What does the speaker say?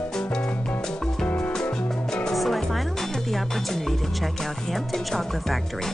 So I finally had the opportunity to check out Hampton Chocolate Factory.